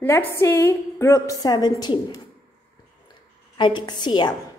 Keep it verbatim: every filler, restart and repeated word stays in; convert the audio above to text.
Let's say group seventeen. I take C L.